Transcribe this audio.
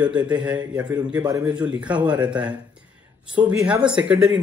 देते हैं या फिर उनके बारे में जो लिखा हुआ रहता है, so we have a secondary.